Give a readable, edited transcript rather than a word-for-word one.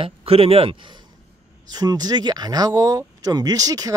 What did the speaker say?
그러면 순지르기 안 하고 좀 밀식해.